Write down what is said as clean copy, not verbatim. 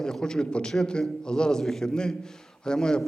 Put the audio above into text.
Я хочу відпочити, а зараз вихідний, а я маю.